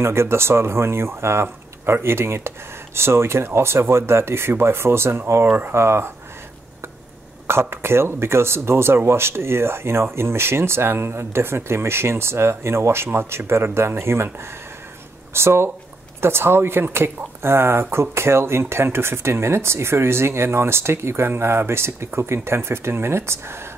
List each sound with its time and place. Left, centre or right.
0.0 s speech: right
7.4 s speech: right
15.3 s speech: right